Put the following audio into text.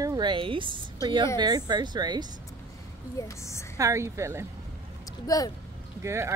Race, for your very first race. Yes. How are you feeling? Good. Good.